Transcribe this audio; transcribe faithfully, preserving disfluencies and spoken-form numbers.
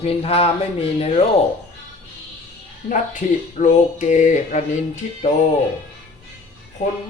นินทาไม่มีในโลก นัตถิโลเกอนินทิโต คน